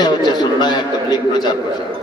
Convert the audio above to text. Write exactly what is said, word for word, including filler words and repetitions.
হচ্ছে সুন্নাহ আর তাবলীগ প্রচার প্রসার।